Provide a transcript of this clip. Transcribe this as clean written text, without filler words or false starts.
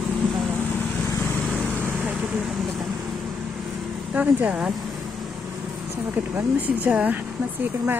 Kalau kayak gitu ya teman-teman. Kita akan jalan sampai ke depan, masih jalan, masih.